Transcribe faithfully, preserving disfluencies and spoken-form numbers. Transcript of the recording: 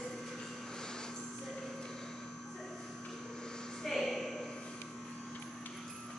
Sit. Sit. Stay.